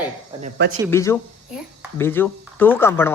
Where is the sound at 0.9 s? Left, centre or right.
Centre.